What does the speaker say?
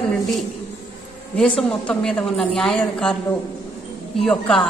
నుండి దేశం మొత్తం మీద ఉన్న న్యాయాధికారులు ఈ యొక్క